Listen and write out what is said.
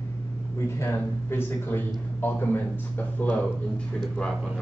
We can basically augment a flow into the graph on